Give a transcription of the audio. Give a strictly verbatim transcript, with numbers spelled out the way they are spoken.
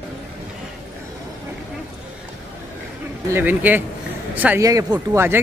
लेकिन के सारिया के फोटो आ जाए।